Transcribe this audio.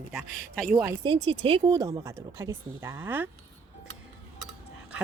자, 요 아이 센치 재고 넘어가도록 하겠습니다. 자,